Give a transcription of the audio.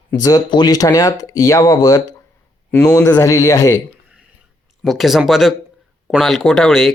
Jat police ठाण्यात याबाबत नोंद झालेली आहे. मुख्य संपादक कुणाल कोठावळे.